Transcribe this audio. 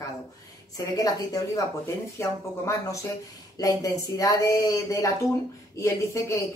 Se ve que el aceite de oliva potencia un poco más, no sé, la intensidad del atún, y él dice que